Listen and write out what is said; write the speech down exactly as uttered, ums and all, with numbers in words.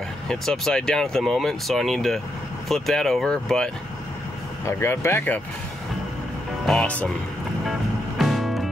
It's upside down at the moment, so I need to flip that over, but I've got backup. Awesome.